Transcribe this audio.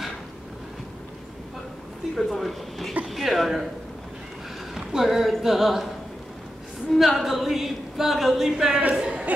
Secrets over. Get out of here. We're the Snuggly Buggly Bears.